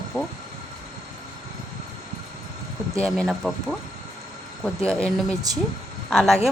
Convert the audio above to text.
కొద్దిగా మినపప్పు, కొద్దిగా ఎండుమిర్చి, అలాగే.